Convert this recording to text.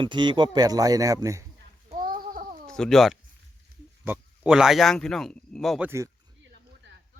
ที่กว่า8ไร่นะครับนี่ สุดยอด บักโอ้หลายอย่างพี่น้องเว้าบ่ถือ